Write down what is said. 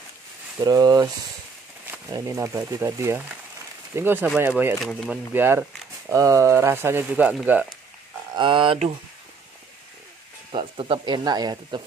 Terus nah ini nabati tadi ya. Jadi nggak usah banyak-banyak teman-teman, biar rasanya juga nggak, aduh, tetap enak ya, tetap.